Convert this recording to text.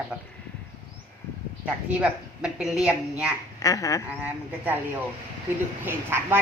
แบบ จากที่แบบมันเป็นเหลี่ยมอย่างเงี้ย อ่าฮะ อ่าฮะมันก็จะเรียว คือเห็นชัดว่า